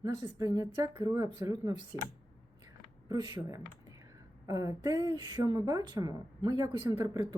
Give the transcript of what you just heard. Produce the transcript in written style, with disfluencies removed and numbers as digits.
Наше сприйняття керує абсолютно всім. Про що я? Те, що ми бачимо, ми якось інтерпретуємо.